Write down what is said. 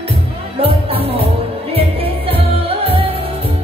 Đôi tâm hồn riêng thế giới.